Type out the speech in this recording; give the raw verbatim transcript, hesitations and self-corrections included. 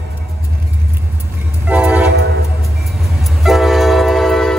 (no speech)